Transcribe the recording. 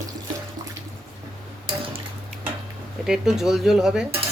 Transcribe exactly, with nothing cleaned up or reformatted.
এটা একটু ঝোল ঝোল হবে।